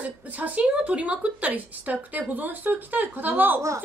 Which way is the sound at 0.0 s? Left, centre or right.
Centre.